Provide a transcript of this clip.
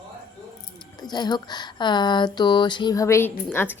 তো যাই হোক, তো সেইভাবেই আজকে।